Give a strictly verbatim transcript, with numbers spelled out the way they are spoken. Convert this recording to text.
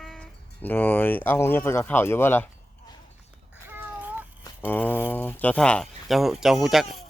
โดยเอาโรงเรียนเพิ่นก็เข้าอยู่บ่ล่ะ เข้า อ๋อเจ้าท่าเจ้าเจ้าฮู้จัก